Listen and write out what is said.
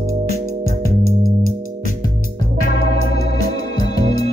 (no speech)